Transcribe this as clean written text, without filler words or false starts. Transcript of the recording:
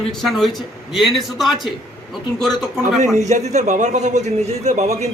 Conviction হয়েছে, বিএনএসও তো আছে, নতুন করে তো কোনো আপনি ব্যাপার নেই। নির্যাতিতার বাবার কথা বলছেন, নির্যাতিতার বাবা কিন্তু।